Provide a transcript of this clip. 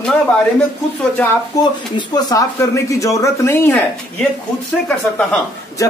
अपना बारे में खुद सोचा, आपको इसको साफ करने की जरूरत नहीं है, ये खुद से कर सकता। हाँ, जब।